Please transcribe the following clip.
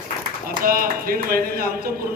आता 1.5 महिन्याने आमचं पूर्ण.